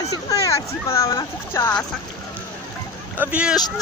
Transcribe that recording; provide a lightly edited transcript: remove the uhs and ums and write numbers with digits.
No jak ci podoba na tych czasach? A wiesz,